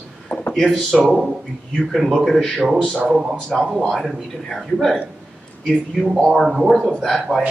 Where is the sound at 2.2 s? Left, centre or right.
Centre.